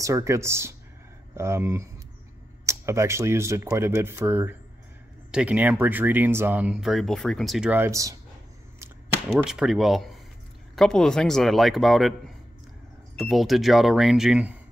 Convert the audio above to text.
Circuits. I've actually used it quite a bit for taking amperage readings on variable frequency drives. It works pretty well. A couple of the things that I like about it, the voltage auto ranging.